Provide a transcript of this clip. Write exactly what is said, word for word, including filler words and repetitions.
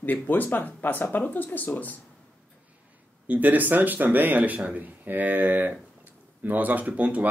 Depois para passar para outras pessoas. Interessante também, Alexandre, é, nós acho que pontuar.